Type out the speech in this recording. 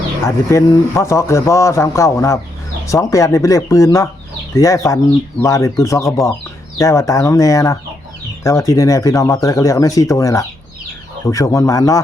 อาจจะเป็น พ.ศ. เกิดบ่ 39 นะครับ 28 นี่เป็นเลขปืนเนาะ ที่ยายฝันว่าได้ปืนสองกระบอก ยายว่าตามน้ำแน่นะ แต่ว่าที่แน่ๆ พี่น้องมาตัวใดก็เรียกในสี่ตัวนี่แหละ โชคๆ มันๆ เนาะ